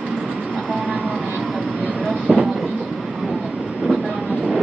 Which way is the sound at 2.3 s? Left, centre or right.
Centre.